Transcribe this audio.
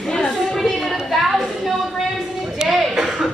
We said we needed 1,000 milligrams in a day.